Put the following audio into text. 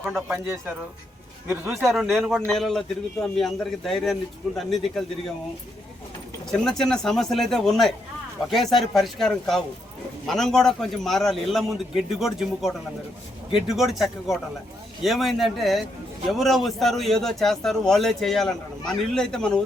కాకుండా పనిచేశారు. మీరు చూశారు, నేను కూడా నీళ్ళల్లో తిరుగుతూ మీ అందరికీ ధైర్యాన్ని ఇచ్చుకుంటూ అన్ని దిక్కలు తిరిగాము. చిన్న చిన్న సమస్యలు అయితే ఉన్నాయి, ఒకేసారి పరిష్కారం కావు. మనం కూడా కొంచెం మారాలి. ఇళ్ళ ముందు గడ్డి కూడా జిమ్ముకోవటంలే, మీరు గడ్డి కూడా చెక్కకోవటంలే. ఏమైందంటే ఎవరో వస్తారు, ఏదో చేస్తారు, వాళ్ళే చేయాలంటారు. మన ఇల్లు అయితే మనం.